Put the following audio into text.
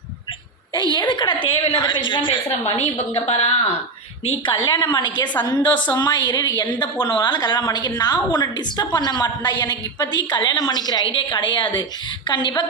ஏய், எதுக்குடா தேவையில்லாத பேச்சு தான் பேசுகிற மணி? இப்போ இங்கே பாரா, நீ கல்யாணம் பண்ணிக்க, சந்தோஷமா இரு. எந்த பொண்ணு வேணாலும் கல்யாணம் பண்ணிக்க. நான் உன்னை டிஸ்டர்ப் பண்ண மாட்டேன்டா. எனக்கு இப்போதைக்கு கல்யாணம் பண்ணிக்கிற ஐடியா கிடையாது. கண்டிப்பாக.